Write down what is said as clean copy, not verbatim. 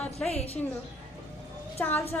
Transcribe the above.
అట్లా చేసిండు. చాలా.